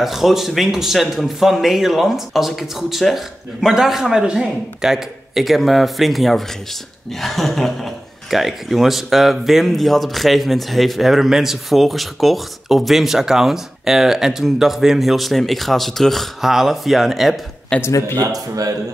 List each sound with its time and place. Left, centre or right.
0.0 s speech: centre
17.7 s speech: centre
18.1 s a man's voice: right